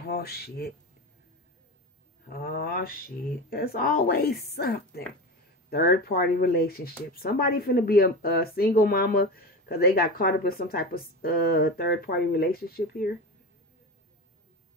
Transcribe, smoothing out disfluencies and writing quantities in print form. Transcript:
Oh, shit. Oh, shit. There's always something. Third party relationship. Somebody finna be a single mama because they got caught up in some type of third party relationship here.